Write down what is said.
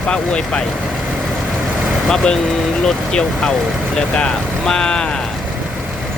ป้าอวยไป มาเบิงรถเกี่ยวเข่าแล้วก็มา